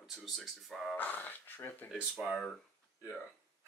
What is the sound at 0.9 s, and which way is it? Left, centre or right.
Speech, left.